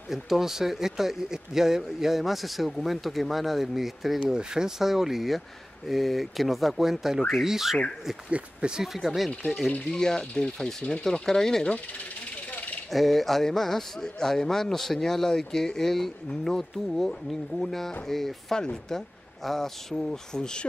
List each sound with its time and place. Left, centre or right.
0.1 s speech: centre
4.2 s speech: centre
8.3 s speech: right
8.7 s speech: centre
9.8 s a man's voice: centre
12.4 s a sound: left
12.9 s a man's voice: centre